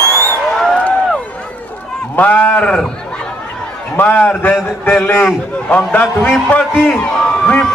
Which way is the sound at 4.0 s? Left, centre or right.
Centre.